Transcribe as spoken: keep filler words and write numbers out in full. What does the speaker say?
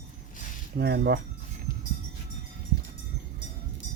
แม่นบ่?